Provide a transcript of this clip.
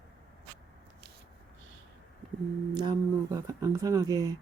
나무가 앙상하게.